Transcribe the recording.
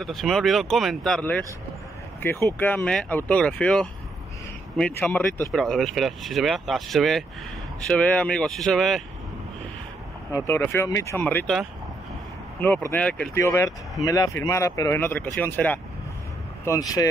Se me olvidó comentarles que Juca me autografió mi chamarrita. Espera, a ver, espera, si se ve. Ah, si se ve. Si se ve, amigos, si se ve. Autografió mi chamarrita. Nueva oportunidad de que el tío Bert me la firmara, pero en otra ocasión será. Entonces,